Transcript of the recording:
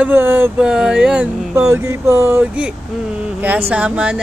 Kababayan, pogi-pogi. Kasama.